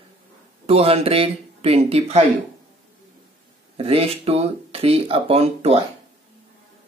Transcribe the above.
225 raise to 3 upon 2 आहे.